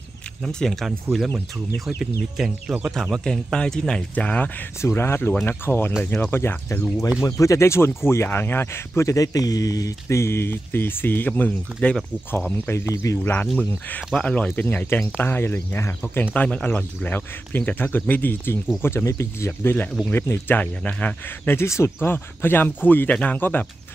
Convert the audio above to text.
น้ำเสียงการคุยแล้วเหมือนเธอไม่ค่อยเป็นมิตรแกงเราก็ถามว่าแกงใต้ที่ไหนจ๊ะสุราษฎร์หรือว่านครอะไรเงี้ยเราก็อยากจะรู้ไว้เพื่อจะได้ชวนคุยอ่ะง่ายเพื่อจะได้ตี สีกับมึงได้แบบกูขอมึงไปรีวิวร้านมึงว่าอร่อยเป็นไงแกงใต้อะไรเงี้ยฮะเพราะแกงใต้มันอร่อยอยู่แล้ว เพียงแต่ถ้าเกิดไม่ดีจริงกูก็จะไม่ไปเหยียบด้วยแหละวงเล็บในใจนะฮะในที่สุดก็พยายามคุยแต่นางก็แบบ